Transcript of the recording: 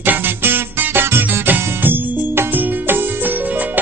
(no speech)